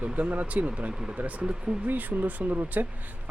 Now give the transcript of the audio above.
Welcome জানাচ্ছি নতুন এক ভিডিওতে। আজকে কিন্তু খুবই সুন্দর সুন্দর হচ্ছে।